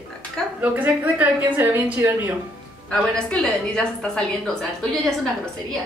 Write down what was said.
Acá. Lo que sea de cada quien se ve bien chido el mío. Ah, bueno, es que el de Denise ya se está saliendo, o sea, el tuyo ya es una grosería.